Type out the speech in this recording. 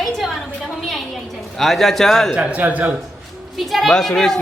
કઈ જવાનું બેટા? મમ્મી આવી આવી જાય. આજા, ચાલ. ચાલ ચાલ ચાલ. બિચારા. બસ રોઈશ.